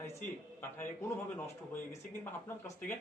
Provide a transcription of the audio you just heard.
পাঠায় কোনোভাবে নষ্ট হয়ে গেছে, কিংবা আপনার কাছ থেকে।